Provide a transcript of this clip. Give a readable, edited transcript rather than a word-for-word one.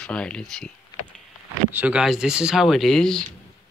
Alright, let's see. So guys, this is how it is.